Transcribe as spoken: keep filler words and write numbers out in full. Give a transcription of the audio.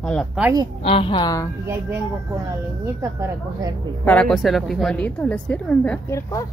A la calle. Ajá. Y ahí vengo con la leñita para cocer frijoles. Para cocer los frijolitos, le sirven, ¿verdad? Cualquier cosa.